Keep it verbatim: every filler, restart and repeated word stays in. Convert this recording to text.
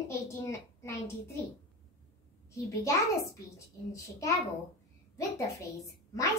eighteen ninety-three. He began his speech in Chicago with the phrase, "My